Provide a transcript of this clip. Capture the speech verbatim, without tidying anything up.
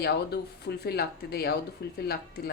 ಯಾವುದು ಫುಲ್ಫಿಲ್ ಆಗ್ತಿದೆ, ಯಾವುದು ಫುಲ್ಫಿಲ್ ಆಗ್ತಿಲ್ಲ.